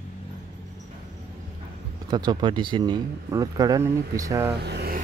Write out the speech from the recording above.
Kita coba di sini. Menurut kalian ini bisa?